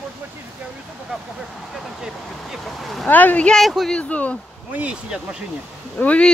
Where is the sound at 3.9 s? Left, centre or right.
Left.